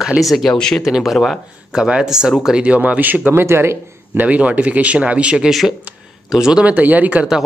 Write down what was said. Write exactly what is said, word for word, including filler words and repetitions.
ખાલી જગ્યાઓ છે તેને ભરવા કવાયત શરૂ કરી દેવામાં આવી છે. ગમે ત્યારે નવી નોટિફિકેશન આવી શકે છે, તો જો તમે તૈયારી કરતા